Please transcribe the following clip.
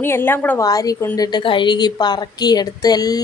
എല്ലാം കൂടെ വാരി കൊണ്ടിട്ട് കഴുകി പറക്കി എടുത്ത്.